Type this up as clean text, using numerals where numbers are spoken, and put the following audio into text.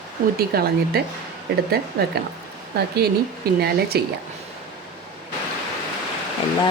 ഊറ്റിക്കളഞ്ഞിട്ട് എടുത്ത് വെക്കണം. ബാക്കി ഇനി പിന്നാലെ ചെയ്യാം. എല്ലാ.